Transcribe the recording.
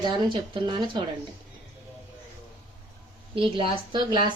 విధానం చెప్తున్నాను చూడండి. ఈ గ్లాస్తో గ్లాస్.